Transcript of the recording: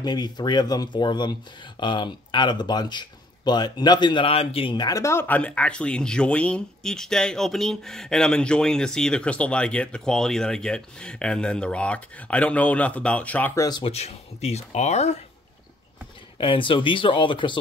Maybe 3 of them, 4 of them out of the bunch. But nothing that I'm getting mad about. I'm actually enjoying each day opening, and I'm enjoying to see the crystal that I get, the quality that I get, and then the rock. I don't know enough about chakras, which these are. And so these are all the crystals.